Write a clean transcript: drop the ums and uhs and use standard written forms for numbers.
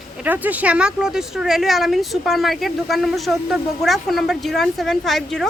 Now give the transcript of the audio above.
এটা হচ্ছে Shyama cloth store, railway Alamin super market, দোকান নম্বর 70, বগুড়া। Phone number 01750।